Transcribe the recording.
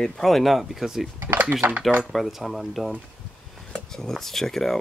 Probably not, because it's usually dark by the time I'm done. So let's check it out.